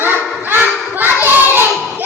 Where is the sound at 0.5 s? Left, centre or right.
Right.